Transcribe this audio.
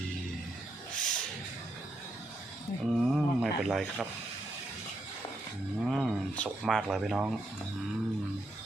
ไม่เป็นไรครับ สุกมากเลยพี่น้อง